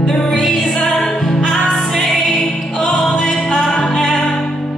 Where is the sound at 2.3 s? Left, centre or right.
Centre.